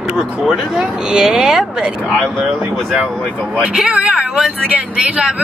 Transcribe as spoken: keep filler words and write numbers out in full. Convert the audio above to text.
You recorded that? Yeah, buddy. I literally was out like a light. Here we are once again, deja vu.